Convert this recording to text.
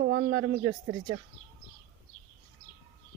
Soğanlarımı göstereceğim.